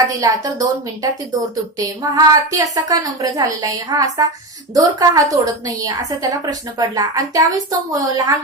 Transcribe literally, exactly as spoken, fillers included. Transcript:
दिला तर दोन मिनिटात ती दोर तुटते. मग हा हत्ती असा का नम्र झालेला आहे? हा असा दोर का हा तोडत नाहीये, असा त्याला प्रश्न पडला. आणि त्यावेळेस तो लहान.